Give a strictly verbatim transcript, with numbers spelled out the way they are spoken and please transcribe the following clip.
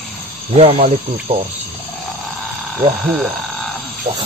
Ya Malikul Torsi. Wa huwa.